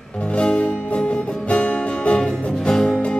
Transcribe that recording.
(no speech)